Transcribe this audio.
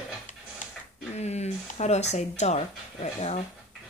how do I say, dark right now.